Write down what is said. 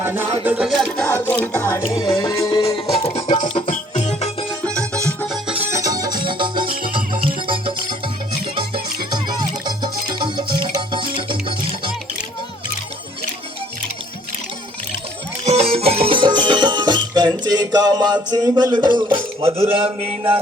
నాదుడు ఎట్టాగుంటాడే? కంచి కామాక్షి బలుకు మధుర మీనా.